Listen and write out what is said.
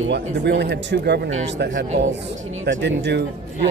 We only had two governors that had balls that didn't do.